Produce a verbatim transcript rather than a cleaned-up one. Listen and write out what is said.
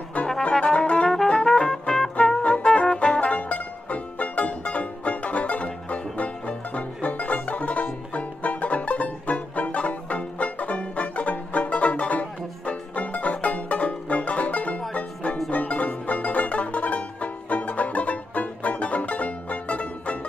(no speech)